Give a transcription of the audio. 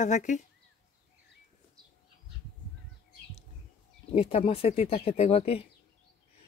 De aquí. Estas macetitas que tengo aquí.